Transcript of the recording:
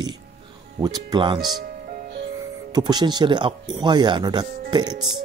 With plans to potentially acquire another pet.